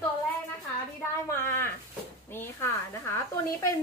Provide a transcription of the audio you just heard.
ตัวแรกนะคะที่ได้มา นี่ค่ะนะคะ ตัวนี้เป็น